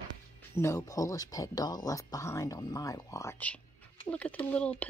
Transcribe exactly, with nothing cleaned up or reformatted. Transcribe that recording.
No Polish peg dog left behind on my watch. Look at the little